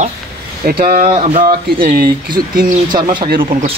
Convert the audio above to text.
এটা আমরা এই কিছু 3-4 মাস আগে রোপণ করছি।